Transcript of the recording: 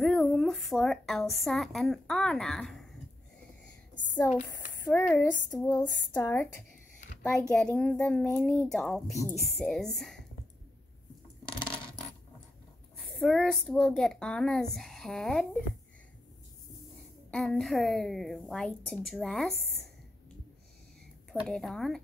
Room for Elsa and Anna. So first we'll start by getting the Minidoll pieces. First we'll get Anna's head and her white dress. Put it on.